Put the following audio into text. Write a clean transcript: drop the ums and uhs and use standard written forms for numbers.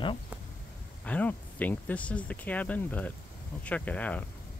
No, I don't think this is the cabin, but we'll check it out.